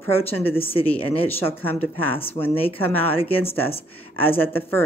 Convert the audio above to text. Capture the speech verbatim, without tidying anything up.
Approach unto the city, and it shall come to pass, when they come out against us, as at the first.